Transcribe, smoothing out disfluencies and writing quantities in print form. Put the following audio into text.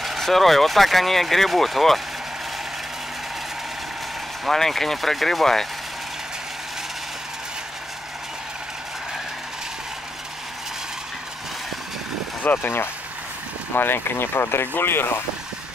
Сырой, вот так они гребут, вот. Маленько не прогребает. Зад у него маленько не продрегулирован.